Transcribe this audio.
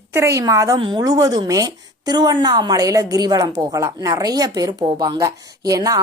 சித்திரை மாதம் முழுவதுமே திருவண்ணாமலையில கிரிவலம் போகலாம். நிறைய பேர் போவாங்க. ஏன்னா